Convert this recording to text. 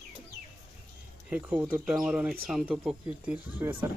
এই কবুতরটা আমার অনেক শান্ত প্রকৃতির রেসার।